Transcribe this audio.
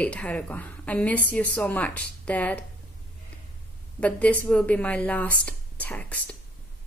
ꯍꯥꯏꯔꯦꯀꯣ꯫ I miss you so much, Dad, but this will be my last text.